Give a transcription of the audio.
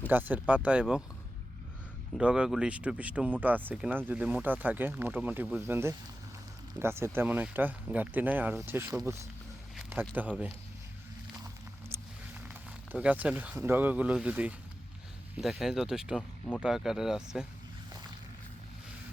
গাছের পাতা এবং ডগাগুলি ইষ্টপিষ্ট মোটা আছে কিনা। যদি মোটা থাকে মোটামুটি বুঝবেন যে গাছের তেমন একটা ঘাটতি নাই, আর হচ্ছে সবুজ থাকতে হবে। তো গাছের ডগাগুলো যদি দেখায় যথেষ্ট মোটা আকারের আছে।